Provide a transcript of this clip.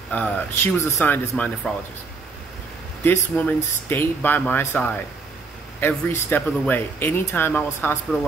She was assigned as my nephrologist. This woman stayed by my side every step of the way. Anytime I was hospitalized.